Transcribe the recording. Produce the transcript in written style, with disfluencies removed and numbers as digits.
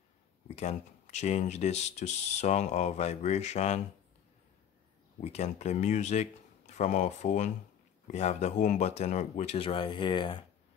We can change this to song or vibration. We can play music from our phone. We have the home button, which is right here.